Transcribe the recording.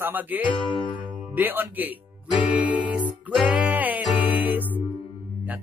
Sama G, D on G. Grace, greatest. Ya.